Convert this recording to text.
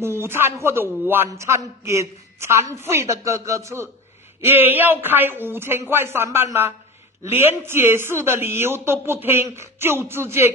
午餐或者晚餐给残废的哥哥吃，也要开5000块3万吗？连解释的理由都不听，就直接。